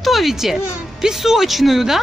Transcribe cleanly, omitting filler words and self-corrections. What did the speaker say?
Готовите? Песочную, да?